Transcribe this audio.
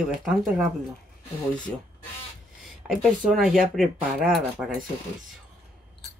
Bastante rápido el juicio. Hay personas ya preparadas para ese juicio.